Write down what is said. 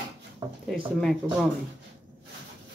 Taste the macaroni.